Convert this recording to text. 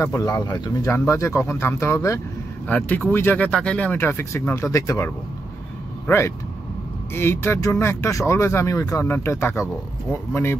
তারপর লাল হয়, তুমি জানবা যে কখন থামতে হবে, আর ঠিক ওই জায়গায় তাকাইলে আমি ট্রাফিক সিগন্যালটা দেখতে পারবো, রাইট? এইটার জন্য একটা অলওয়েজ আমি ওই কর্নারটায় তাকাবো, মানে।